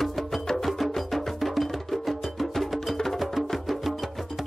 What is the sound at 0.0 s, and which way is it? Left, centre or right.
Music, centre.